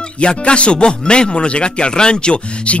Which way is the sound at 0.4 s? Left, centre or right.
Left.